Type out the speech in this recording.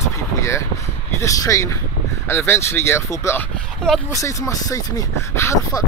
To people, yeah, you just train and eventually, yeah, feel better. A lot of people say to me, how the fuck